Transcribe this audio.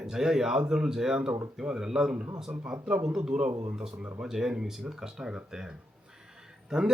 ಜಯ ಯಾವುದ್ರಲ್ಲೂ ಜಯ ಅಂತ ಹುಡುಕ್ತೀವೋ ಅದರೆಲ್ಲದ್ರಲ್ಲೂ ಸ್ವಲ್ಪ ಹತ್ರ ಬಂದು ದೂರ ಹೋಗುವಂಥ ಸಂದರ್ಭ, ಜಯ ನಿಮಗೆ ಸಿಗೋದು ಕಷ್ಟ ಆಗುತ್ತೆ. ತಂದೆ.